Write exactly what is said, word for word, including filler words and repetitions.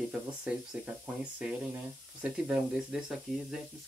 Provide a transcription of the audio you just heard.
Pra vocês, pra vocês conhecerem, né? Se você tiver um desse, desse aqui, gente, não